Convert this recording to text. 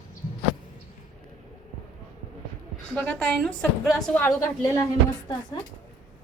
बघा ताईनू, सगळं असं वाळू घातलेलं आहे मस्त असं.